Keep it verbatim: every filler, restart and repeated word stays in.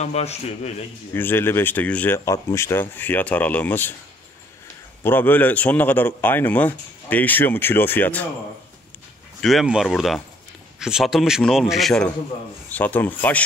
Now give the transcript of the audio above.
Başlıyor böyle gidiyor. yüz elli beşte yüz altmışta fiyat aralığımız. Bura böyle sonuna kadar aynı mı? Değişiyor mu kilo fiyat? Düve var. Düve mi var burada? Şu satılmış mı, ne olmuş içeride? Satıldı abi. Satılmış. Kaç?